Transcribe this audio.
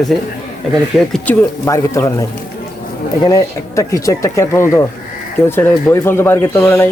এখানে কেউ কিচ্ছু বাইর করতে পারে নাই। এখানে একটা কিছু একটা ক্যাপ পর্যন্ত কেউ ছেলে বই পর্যন্ত বাইর করতে পারে নাই।